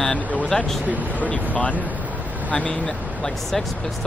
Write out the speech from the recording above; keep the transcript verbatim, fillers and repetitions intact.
And it was actually pretty fun. I mean, like Sex Pistols.